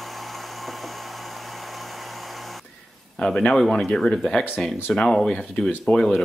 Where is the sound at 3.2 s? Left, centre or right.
Centre.